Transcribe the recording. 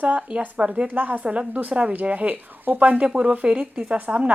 या स्पर्धेतला हा सलग दुसरा विजय आहे. उपांत्यपूर्व फेरीत तिचा सामना.